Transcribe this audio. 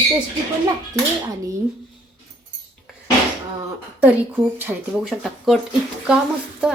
Tasty पण लागते आणि तरी खूप छान येते. बघू शकता, कट इतका मस्त.